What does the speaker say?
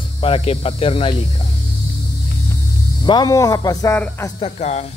Para que Paterna elija. Vamos a pasar hasta acá.